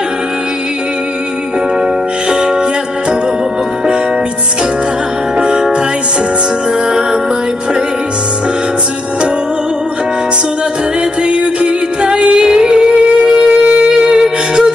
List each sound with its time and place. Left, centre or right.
2.2 s music: right
5.4 s music: right
6.9 s music: centre
11.2 s music: right
13.5 s shofar: right
14.2 s music: right